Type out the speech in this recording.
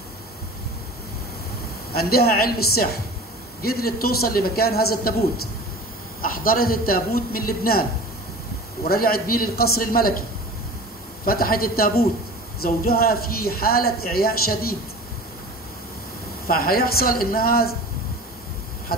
عندها علم السحر، قدرت توصل لمكان هذا التابوت، أحضرت التابوت من لبنان ورجعت بيه للقصر الملكي. فتحت التابوت، زوجها في حالة إعياء شديد، فهيحصل إنها.